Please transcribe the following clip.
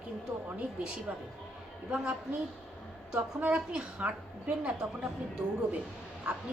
কিন্তু অনেক বেশি পাবেন এবং আপনি তখন আর আপনি হাঁটবেন না, তখন আপনি দৌড়বেন। আপনি।